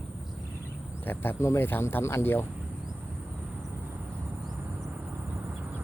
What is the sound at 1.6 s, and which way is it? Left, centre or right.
Speech, left.